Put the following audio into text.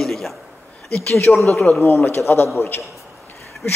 Yiliga. Ikkinchi o'rinda turadi bu mamlakat adad bo'yicha.